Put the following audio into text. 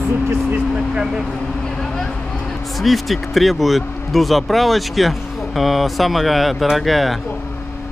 Суки, свист на камеру. Свифтик требует дозаправочки. Самая дорогая.